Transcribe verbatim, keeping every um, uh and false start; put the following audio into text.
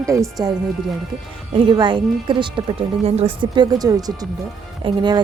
ടേസ്റ്റായിരുന്നു ഈ ബിരിയാണിക്ക്. എനിക്ക് ഭയങ്കര ഇഷ്ടപ്പെട്ടിട്ടുണ്ട്. ഞാൻ റെസിപ്പിയൊക്കെ ചോദിച്ചിട്ടുണ്ട് എങ്ങനെയാണ്.